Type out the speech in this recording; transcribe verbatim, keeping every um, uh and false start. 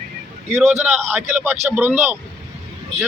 ఈ రోజున అఖిలపక్ష బృందం.